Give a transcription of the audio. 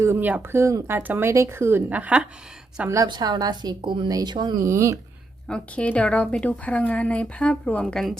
มอย่าพึ่งอาจจะไม่ได้คืนนะคะสำหรับชาวราศีกุมในช่วงนี้ โอเค เดี๋ยวเราไปดูพลังงานในภาพรวมกัน